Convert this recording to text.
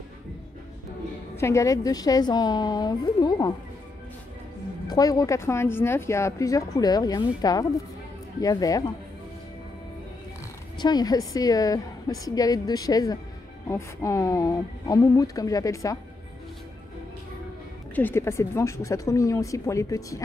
Tiens, galette de chaise en velours. 3,99 €, il y a plusieurs couleurs. Il y a moutarde, il y a vert. Tiens, il y a ces aussi galettes de chaise en moumoute, comme j'appelle ça. J'étais passée devant, je trouve ça trop mignon aussi pour les petits.